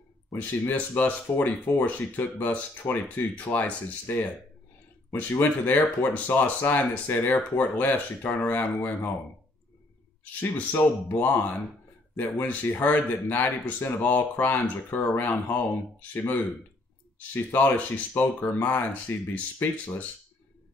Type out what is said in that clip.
When she missed bus 44, she took bus 22 twice instead. When she went to the airport and saw a sign that said airport left, she turned around and went home. She was so blonde that when she heard that 90% of all crimes occur around home, she moved. She thought if she spoke her mind, she'd be speechless.